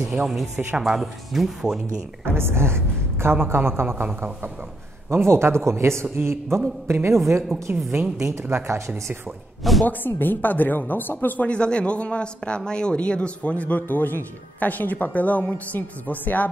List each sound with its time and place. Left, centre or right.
0.7 s speech: centre
2.2 s a woman's voice: right
5.1 s speech: right
9.6 s speech: centre
9.8 s speech: left
11.4 s a man's voice: left